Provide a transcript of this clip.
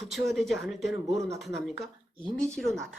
구체화되지 않을 때는 뭐로 나타납니까? 이미지로 나타납니다.